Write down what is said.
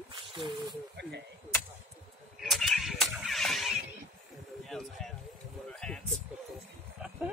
Okay. Yeah, it was a hand. Hands.